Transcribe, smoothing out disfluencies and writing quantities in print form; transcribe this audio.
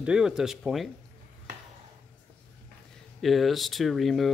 Do at this point is to remove